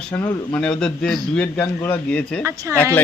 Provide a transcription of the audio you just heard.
শানুর মানে ওদের যে ডুয়েট গানগুলো গিয়েছে। আচ্ছা। এক।